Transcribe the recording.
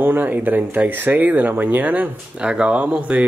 1:36 de la mañana. Acabamos de